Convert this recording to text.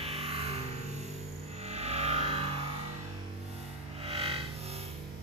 (no speech)